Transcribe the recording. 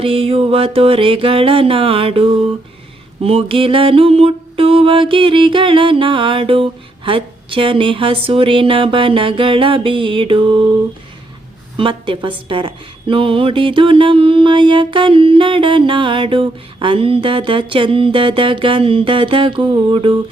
ಹರಿಯುವ ತೊರೆಗಳ ನಾಡು, ಮುಗಿಲನು ಮುಟ್ಟುವ ಗಿರಿಗಳ ನಾಡು, ಹಚ್ಚನೆ ಹಸುರಿನ ಬನಗಳ ಬೀಡು. ಮತ್ತೆ ಫಸ್ಟ್ ಪ್ಯಾರ. ನೋಡಿದು ನಮ್ಮಯ ಕನ್ನಡ ನಾಡು, ಅಂದದ ಚಂದದ ಗಂಧದ ಗೂಡು.